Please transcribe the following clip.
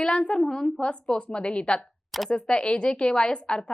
Freelancer म्हणून first पोस्टमध्ये लिहितात. तसेच त्या AJKYS अर्थात.